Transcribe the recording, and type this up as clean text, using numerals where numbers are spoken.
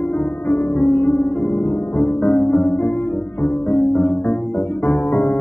(no speech)